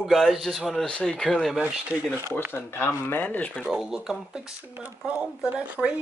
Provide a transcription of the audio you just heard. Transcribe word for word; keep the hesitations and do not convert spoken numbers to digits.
Guys, just wanted to say currently I'm actually taking a course on time management. Bro, look, I'm fixing my problem that I created.